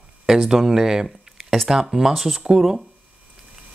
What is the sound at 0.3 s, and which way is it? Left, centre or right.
Speech, centre.